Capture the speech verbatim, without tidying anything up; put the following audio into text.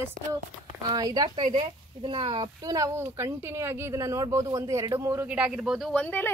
ಎಷ್ಟು ಇದಾಗ್ತಾ ಇದೆ. ಇದನ್ನ ಅಪ್ ಟು ನಾವು ಕಂಟಿನ್ಯೂ ಆಗಿ ಇದನ್ನ ನೋಡ್ಬೋದು. ಒಂದು ಎರಡು ಮೂರು ಗಿಡ ಆಗಿರ್ಬೋದು, ಒಂದೆಲ್ಲ.